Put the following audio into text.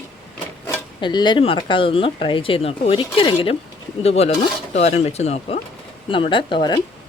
എല്ലാവരും മറക്കാതെ ഒന്ന് ട്രൈ ചെയ്ത് നോക്കുക. ഒരിക്കലെങ്കിലും ഇതുപോലൊന്ന് തോരൻ വെച്ച് നോക്കുക. നമ്മുടെ തോരൻ.